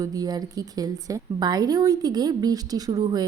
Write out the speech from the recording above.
দিয়ে আর কি খেলছে। বাইরে ওইদিকে বৃষ্টি শুরু হয়ে।